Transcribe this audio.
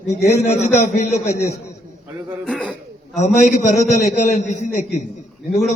నీకు ఏది నచ్చితే ఆ ఫీల్డ్ లో పనిచేసుకో. ఆ అమ్మాయికి పర్వతాలు ఎక్కాలనిపించింది, ఎక్కింది. నిన్ను కూడా.